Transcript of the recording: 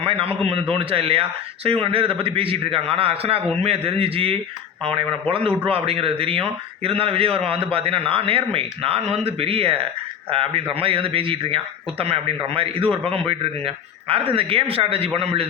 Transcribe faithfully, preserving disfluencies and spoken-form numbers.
மாதிரி நமக்கும் வந்து தோணுச்சா இல்லையா? ஸோ இவங்க ரெண்டு பேரும் இதை பற்றி பேசிகிட்டு இருக்காங்க. ஆனால் அர்ச்சனாவுக்கு உண்மையை தெரிஞ்சிச்சு, அவனை இவனை பொழந்து விட்டுருவா அப்படிங்கிறது தெரியும். இருந்தாலும் விஜய் வர்மா வந்து பார்த்தீங்கன்னா நான் நேர்மை, நான் வந்து பெரிய அப்படின்ற மாதிரி வந்து பேசிகிட்டு இருக்கேன், உத்தம அப்படின்ற மாதிரி. இது ஒரு பக்கம் போயிட்டு இருக்குங்க. அடுத்து இந்த கேம் ஸ்ட்ராட்டஜி பண்ண முடியுது.